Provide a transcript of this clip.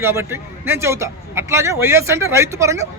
కాబట్టి నేను చెబుతా. అట్లాగే వైఎస్ అంటే రైతు పరంగా.